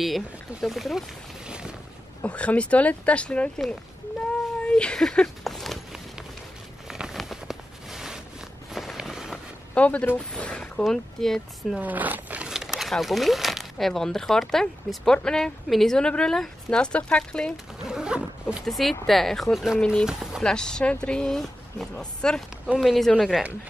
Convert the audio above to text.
Kommt oben drauf. Oh, ich habe mein Toilettentäschchen noch nicht drin. Nein! Oben drauf kommt jetzt noch Kaugummi, eine Wanderkarte, mein Portemonnaie, meine Sonnenbrille, das Nastuchpäckchen. Auf der Seite kommt noch meine Flasche rein mit Wasser und meine Sonnencreme.